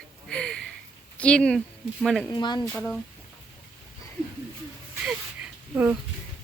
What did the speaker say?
กินมาหนึ่งมันปะลง เออ